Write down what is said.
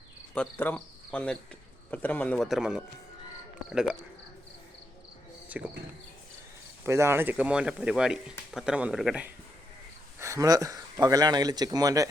പത്രം വന്നിട്ട്, പത്രം വന്നു, പത്രം വന്നു, എടുക്കാം ചിക്കൻ. അപ്പോൾ ഇതാണ് ചിക്കൻ മോന്റെ പരിപാടി. പത്രം വന്നു, എടുക്കട്ടെ. നമ്മൾ പകലാണെങ്കിൽ ചിക്കൻ മോന്റെ.